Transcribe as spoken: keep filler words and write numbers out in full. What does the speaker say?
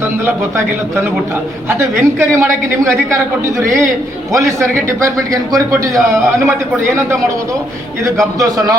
ತಂದಿಲ್ಲ, ಗೊತ್ತಾಗಿಲ್ಲ, ತಂದುಬಿಟ್ಟ. ಅದು ಎನ್ಕ್ವೈರಿ ಮಾಡೋಕ್ಕೆ ನಿಮ್ಗೆ ಅಧಿಕಾರ ಕೊಟ್ಟಿದ್ರಿ ಪೊಲೀಸರಿಗೆ, ಡಿಪಾರ್ಟ್ಮೆಂಟ್ಗೆ ಎನ್ಕ್ವೈರಿ ಕೊಟ್ಟು ಅನುಮತಿ ಕೊಡಿ. ಏನಂತ ಮಾಡ್ಬೋದು? ಇದು ಗಬ್ದೋಸನೋ.